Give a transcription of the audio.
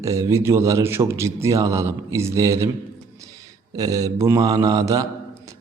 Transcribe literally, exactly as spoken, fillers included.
E, videoları çok ciddiye alalım, izleyelim. E, bu manada.